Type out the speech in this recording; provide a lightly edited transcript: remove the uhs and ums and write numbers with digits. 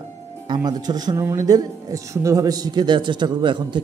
আমাদের ছোট সোনামণিদের সুন্দরভাবে শিখে দেওয়ার চেষ্টা করবো এখন থেকে।